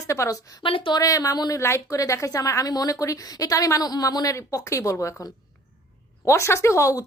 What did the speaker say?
আসতে পারোস। মানে তোরে মামুনি লাইভ করে দেখাইছে আমার, আমি মনে করি এটা আমি মামুনের পক্ষেই বলবো এখন, ওর শাস্তি হওয়া উচিত।